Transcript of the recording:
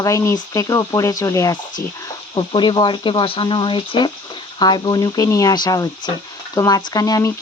সবাই নিচ থেকে ওপরে চলে আসছি। ওপরে বরকে বসানো হয়েছে আর বনুকে নিয়ে আসা হচ্ছে। তো মাঝখানে আমি।